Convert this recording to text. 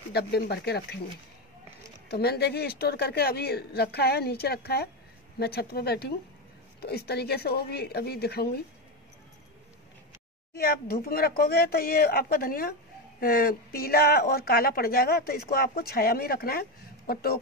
डब्बे में भर के रखेंगे। तो मैंने देखिए स्टोर करके अभी रखा है, नीचे रखा है, मैं छत पर बैठी हूँ। तो इस तरीके से वो भी अभी दिखाऊंगी। ये आप धूप में रखोगे तो ये आपका धनिया पीला और काला पड़ जाएगा, तो इसको आपको छाया में ही रखना है और टोक।